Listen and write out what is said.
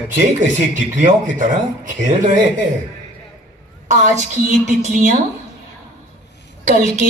बच्चे कैसी तितलियों की तरह खेल रहे हैं। आज की ये तितलियां कल के।